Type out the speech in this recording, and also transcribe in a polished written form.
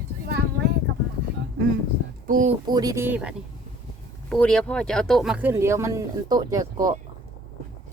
วางไว้กับหมอน อืมปูปูดีๆแบบนี้ ปูเดี๋ยวพ่อจะเอาโต๊ะมาขึ้นเดี๋ยวมันโต๊ะจะเกาะ